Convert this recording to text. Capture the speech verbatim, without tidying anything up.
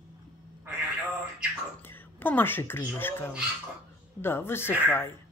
Моя лялечка. Помаши крылышком. Совушка. Да, высыхай.